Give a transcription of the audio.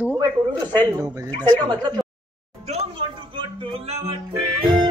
I told you to sell, no? 2 बजे 10 Sell का मतलब? Don't want to go to lavatory.